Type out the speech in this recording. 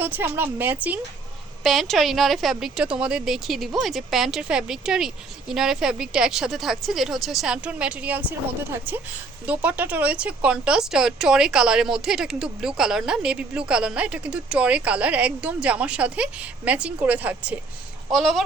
হচ্ছে আমরা matching pant আর ইনারের ফ্যাব্রিকটা তোমাদের দেখিয়ে দিব। এই যে প্যান্টের ফ্যাব্রিকটা আর ইনারের ফ্যাব্রিকটা একসাথে থাকছে, যেটা হচ্ছে স্যান্টন ম্যাটেরিয়ালসের মধ্যে থাকছে। দোপাট্টাটা রয়েছে কন্ট্রাস্ট টরে কালারের মধ্যে, এটা কিন্তু ব্লু কালার না, navy blue colour না, এটা কিন্তু টরে কালার, একদম জামার সাথে ম্যাচিং করে থাকছে। All over.